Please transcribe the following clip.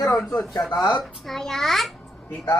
Ron, so shout out. Sayat. Tita.